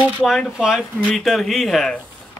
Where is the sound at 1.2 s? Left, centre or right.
Centre.